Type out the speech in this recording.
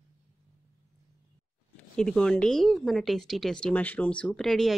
ఇదిగోండి మన tasty tasty mushroom soup ready.